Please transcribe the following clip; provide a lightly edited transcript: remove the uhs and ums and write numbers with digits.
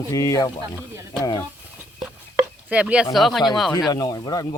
เที่ยวบัดนี้ แซ่บเลียสองเขายังว่า ทีละหน่อยบ่ได้ มันบ่